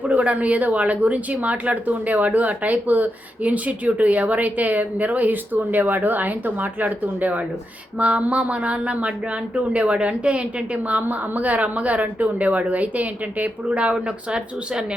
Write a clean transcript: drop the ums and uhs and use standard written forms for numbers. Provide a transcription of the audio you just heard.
ఎప్పుడు కూడాను ఏదో వాళ్ళ గురించి మాట్లాడుతూ ఉండేవాడు. ఆ టైప్ ఇన్స్టిట్యూట్ ఎవరైతే నిర్వహిస్తూ ఉండేవాడో ఆయనతో మాట్లాడుతూ ఉండేవాళ్ళు. మా అమ్మ మా నాన్న అంటూ ఉండేవాడు. అంటే ఏంటంటే మా అమ్మ అమ్మగారు అమ్మగారు అంటూ ఉండేవాడు. అయితే ఏంటంటే ఎప్పుడు కూడా ఆవిడని ఒకసారి చూశాను.